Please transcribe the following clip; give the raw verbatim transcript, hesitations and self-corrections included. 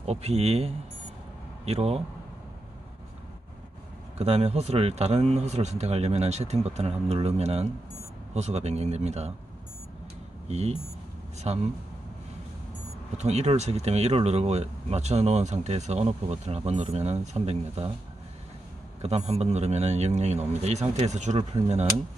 OP 일 호. 그 다음에 호수를 다른 호수를 선택하려면 세팅 버튼을 한번 누르면은 호수가 변경됩니다. 이, 삼, 보통 일 호를 쓰기 때문에 일 호를 누르고 맞춰 놓은 상태에서 on off 버튼을 한번 누르면은 삼백 미터, 그 다음 한번 누르면은 영영이 나옵니다. 이 상태에서 줄을 풀면은.